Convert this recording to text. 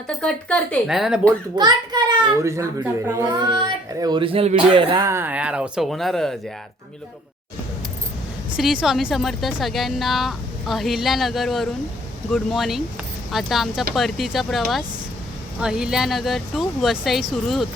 आता कट करते. नाही नाही नाही, बोल तू बोल. ओरिजिनल व्हिडिओ आहे रे. अरे, ओरिजिनल व्हिडिओ आहे ना यार, असं होणारच यार, तुम्ही लोक. श्री स्वामी समर्थ. सगळ्यांना अहिल्यानगरवरून गुड मॉर्निंग. आता आमचा परतीचा प्रवास अहिल्यानगर टू वसई सुरू होतो.